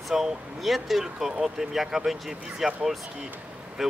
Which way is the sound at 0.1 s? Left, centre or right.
Centre.